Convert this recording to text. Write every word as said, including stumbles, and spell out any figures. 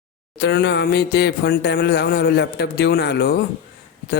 मित्रांनो, आम्ही ते फन टाईमला जाऊन आलो, लॅपटॉप देऊन आलो. तर.